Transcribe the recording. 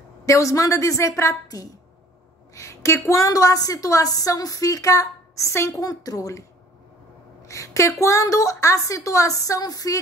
Deus manda dizer para ti que quando a situação fica sem controle, que quando a situação fica